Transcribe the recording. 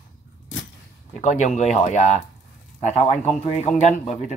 Thì có nhiều người hỏi tại sao anh không thuê công nhân, bởi vì thực